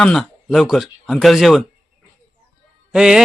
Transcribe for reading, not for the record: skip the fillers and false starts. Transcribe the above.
थांब ना लवकर आणि कर जेवण. ए.